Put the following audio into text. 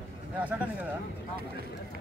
అసలు కదా.